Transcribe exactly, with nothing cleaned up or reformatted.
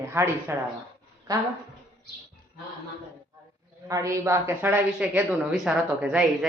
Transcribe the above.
હાડી ચડાવવા. કા બા? હાડી બા કે સડાવી છે, કેદુનો વિચાર હતો કે જાય જાય.